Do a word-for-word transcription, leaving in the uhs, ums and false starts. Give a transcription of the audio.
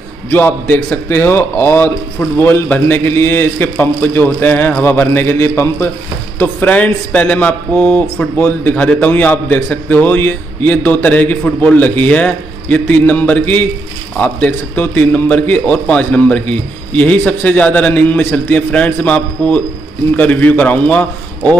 जो आप देख सकते हो। और फुटबॉल भरने के लिए इसके पंप जो होते हैं, हवा भरने के लिए पंप। तो फ्रेंड्स पहले मैं आपको फुटबॉल दिखा देता हूँ। ये आप देख सकते हो, ये ये दो तरह की फुटबॉल लगी है। ये तीन नंबर की आप देख सकते हो, तीन नंबर की और पाँच नंबर की। यही सबसे ज़्यादा रनिंग में चलती है। फ्रेंड्स मैं आपको इनका रिव्यू कराऊंगा। और।